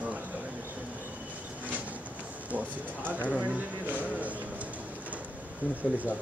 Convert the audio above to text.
ನೀನು ಪೊಲೀಸಾ?